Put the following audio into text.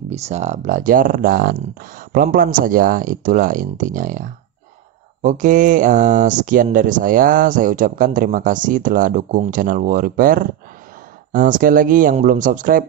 Bisa belajar dan pelan-pelan saja, itulah intinya ya. Oke, sekian dari saya. Saya ucapkan terima kasih telah dukung channel Wo Repair. Sekali lagi yang belum subscribe,